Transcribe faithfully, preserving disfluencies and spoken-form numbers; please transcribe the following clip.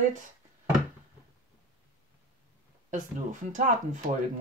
Es dürfen Taten folgen.